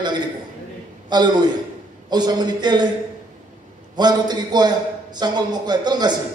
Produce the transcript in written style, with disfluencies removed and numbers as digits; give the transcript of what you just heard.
Vinaka nikua. Aleluya. Au sa mani kele, vakayadrataki koya, sa gole mai o koya, Talaqasi.